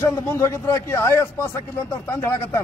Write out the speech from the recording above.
ಮುಂದೆ ಹೋಗಿದ್ರ ಆಕಿ IAS pass ಹಾಕಿದ್ಲು ಅಂತ ಅವ್ರ ತಂದೆ ಹೇಳಕತ್ತಾನ.